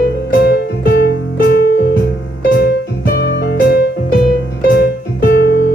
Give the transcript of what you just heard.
(no speech)